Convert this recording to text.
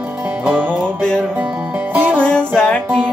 No more bitter feelings I keep.